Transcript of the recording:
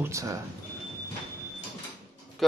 Water.